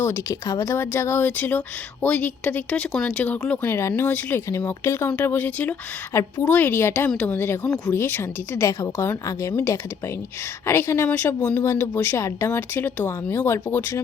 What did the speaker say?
ওদিকে খাওয়া দাওয়ার জায়গা হয়েছিল, ওই দিকটা দেখতে পাচ্ছি কোনার যে ঘরগুলো, ওখানে রান্না হয়েছিল, এখানে মকটেল কাউন্টার বসেছিল। আর পুরো এরিয়াটা আমি তোমাদের এখন ঘুরিয়ে শান্তিতে দেখাবো, কারণ আগে আমি দেখাতে পারিনি। আর এখানে আমার সব বন্ধুবান্ধব বসে আড্ডা মারছিল, তো আমিও গল্প করছিলাম।